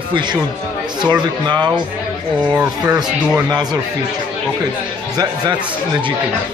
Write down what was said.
If we should solve it now or first do another feature. Okay, that's legitimate.